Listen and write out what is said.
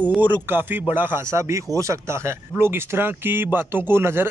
और काफ़ी बड़ा हादसा भी हो सकता है। आप लोग इस तरह की बातों को नज़र।